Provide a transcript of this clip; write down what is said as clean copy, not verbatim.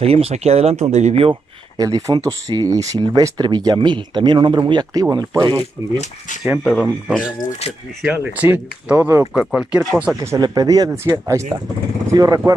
Seguimos aquí adelante donde vivió el difunto Silvestre Villamil, también un hombre muy activo en el pueblo. Sí, también. Siempre, don Era muy servicial. Sí, todo, cualquier cosa que se le pedía, decía, ahí está. Sí, yo recuerdo.